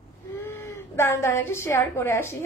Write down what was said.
দাঁড়ান দাঁড়ান, একটু শেয়ার করে আসি।